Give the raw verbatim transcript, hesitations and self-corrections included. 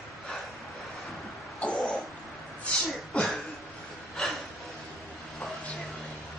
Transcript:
五、